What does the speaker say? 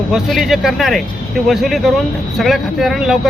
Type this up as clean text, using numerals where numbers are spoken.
वसुली जे करणार आहे ते वसुली करून सगळ्या खातेदारांना लवकर.